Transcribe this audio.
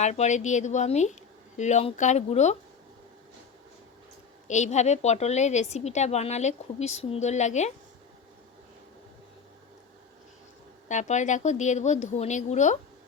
তারপরে দিয়ে দেবো আমি লঙ্কার গুঁড়ো। এইভাবে পটলের রেসিপিটা বানালে খুবই সুন্দর লাগে। তারপরে দেখো দিয়ে দেবো ধনে গুঁড়ো।